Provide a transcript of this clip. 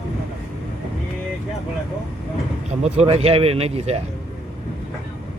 આ મથુરાથી આવેલી નદી છે.